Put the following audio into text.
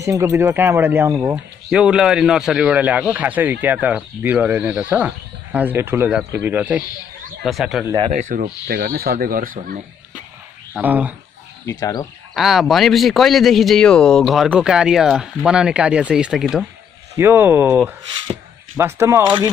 किसिमको बिरुवा कहाँबाट ल्याउनु भयो? यो उर्लाबारी नर्सरीबाट ल्याएको। खासै त्यहाँ त बिरुवा रहेन रहेछ। यो ठुलो जातको बिरुवा चाहिँ 10-8 ल्याएर यसो रोप्दै गर्ने, सर्दै गरोस् भन्ने हाम्रो विचार हो। भनेपछि कहिलेदेखि चाहिँ यो घरको कार्य बनाउने कार्य चाहिँ स्थगित हो? यो वास्तवमा अघि।